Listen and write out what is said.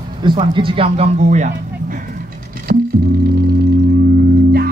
This one, Gidgee Gum Gum Gooya.